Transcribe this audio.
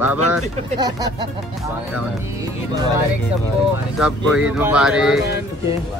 बाबर सबको ईद मुबारक।